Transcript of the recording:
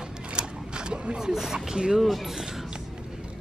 This is cute.